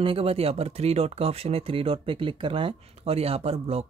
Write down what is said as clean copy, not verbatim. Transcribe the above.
होने के बाद यहाँ पर 3 डॉट का ऑप्शन है, 3 डॉट पे क्लिक करना है और यहाँ पर ब्लॉक।